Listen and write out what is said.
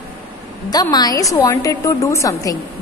The mice wanted to do something.